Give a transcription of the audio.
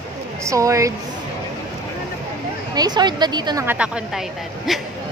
Swords. May sword ba dito ng Attack on Titan?